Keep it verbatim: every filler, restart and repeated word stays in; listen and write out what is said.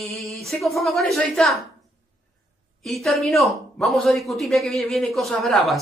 Y se conforma con eso, ahí está. Y terminó. Vamos a discutir, mira que viene, viene cosas bravas.